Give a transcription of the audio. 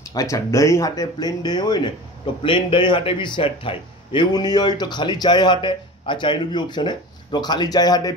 અચ્છા, દહીં હાટે પ્લેન દહીં હોય ને તો પ્લેન દહીં હાટે બી સેટ થાય. એવું નહીં હોય તો ખાલી ચાય હાટે, આ ચાયનું બી ઓપ્શન હે, તો ખાલી ચાય હાટે.